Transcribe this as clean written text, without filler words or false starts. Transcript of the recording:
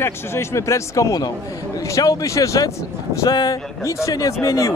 Jak krzyczeliśmy precz z komuną. Chciałoby się rzec, że nic się nie zmieniło.